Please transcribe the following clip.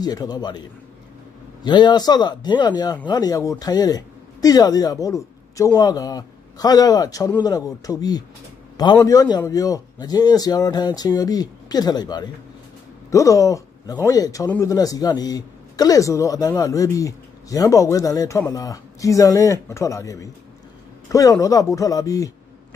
ကျယ်ထွက်သွားပါတယ်။ရာရာစစဒင်းကများငါနေရာကိုထိုင်ရတယ်တိကြသေးတာပေါ့လို့ကျုံးဝါကခါကြားက၆လုံးတရက်ကိုထုတ်ပြီးဘာမပြောညာမပြောငကြင်းအင်းဆရာတော်ထံချိန်ရွယ်ပြီးပြစ်ထက်လိုက်ပါတယ်။သို့တော်၎င်းရဲ့၆လုံးမျိုးတနက်စီကနေကလစ်ဆိုသောအတန်ကလွဲပြီးရမ်းပေါက်ကွဲတန်လဲထွက်မလာကြည်စံလဲမထွက်လာခဲ့ပြီ။ထို့ကြောင့်ဒေါသပိုထွက်လာပြီး။